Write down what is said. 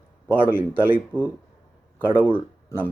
பாடலின் தலைப்பு கடவுள் நம்.